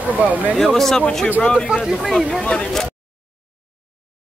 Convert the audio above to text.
About, man? Yeah, what's up with you, bro? You got the fucking money, bro.